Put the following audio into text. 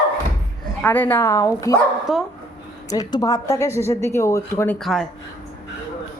আরে না, ও কি বলতো, একটু ভাত থাকে শেষের দিকে ও একটুখানি খায়।